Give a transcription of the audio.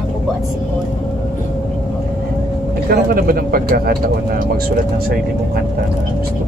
Ubo at sipon. Nagkaroon ka na ba ng pagkakataon na magsulat ng sarili mong kanta na gusto?